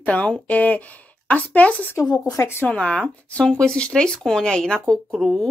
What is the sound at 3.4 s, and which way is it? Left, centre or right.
Speech, centre.